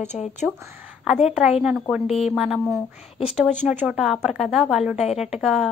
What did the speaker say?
చేయొచ్చు. అదే ట్రైన్ అనుకోండి, మనము ఇష్టం వచ్చిన చోట ఆపరు కదా, వాళ్ళు డైరెక్ట్గా.